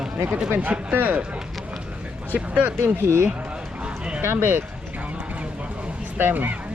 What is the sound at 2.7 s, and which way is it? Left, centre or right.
Speech, right.